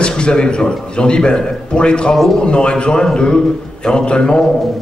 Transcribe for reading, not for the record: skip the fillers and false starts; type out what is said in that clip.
Est-ce que vous avez besoin? Ils ont dit, ben, pour les travaux, on aurait besoin de, éventuellement,